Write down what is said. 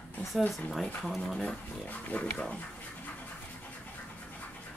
It says Nikon on it. Yeah, there we go.